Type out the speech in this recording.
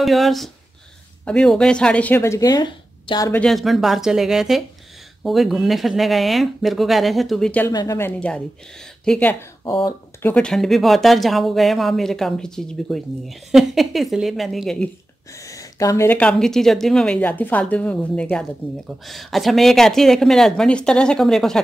Viewers, अभी हो गए 6:30 बज गए हैं। 4 बजे हस्बैंड बाहर चले गए थे, वो गए घूमने फिरने गए हैं। मेरे को कह रहे थे तू भी चल, मैं कहा मैं नहीं जा रही, ठीक है। और क्योंकि ठंड भी बहुत है, जहाँ वो गए वहाँ मेरे काम की चीज़ भी कोई नहीं है इसलिए मैं नहीं गई। काम मेरे काम की चीज़ होती है मैं वहीं जाती, फालतू में घूमने की आदत नहीं मेरे को। अच्छा मैं ये कहती, देखो मेरे हस्बैंड इस तरह से कमरे को सेट।